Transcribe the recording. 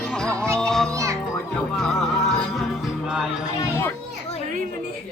พ่อจะว่ายังไง มานี่มานี่